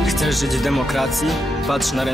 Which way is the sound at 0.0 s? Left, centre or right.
Centre.